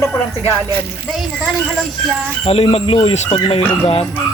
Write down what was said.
Dai, nataning haloy siya. Haloy magluyos pag may ugat.